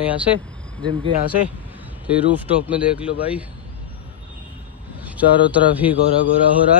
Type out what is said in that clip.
यहाँ से, जिम के यहाँ से। तो ये रूफ टॉप में देख लो भाई, चारों तरफ ही गोरा गोरा हो रहा।